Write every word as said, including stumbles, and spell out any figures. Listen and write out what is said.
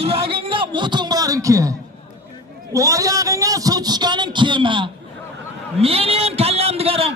Yuragingda o'ting boringki. Oyog'ingga suv tushganing kelma. Meni ham kallamni garang.